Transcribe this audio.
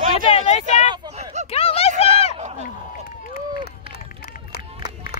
Get there, Lisa! Go, Lisa!